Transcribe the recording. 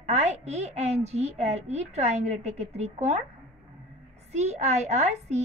I A N G L E, triangle એટલે કે ત્રિકોણ. CIRCLE.